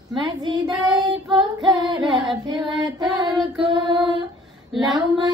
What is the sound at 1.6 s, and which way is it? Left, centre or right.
Singing, centre.